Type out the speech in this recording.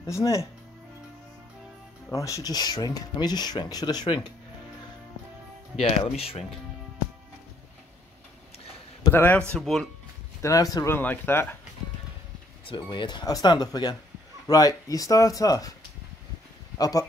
Isn't it? Or I should just shrink. Let me just shrink. Should I shrink? Yeah, let me shrink. But then I have to run. Then I have to run like that. It's a bit weird. I'll stand up again. Right, you start off up.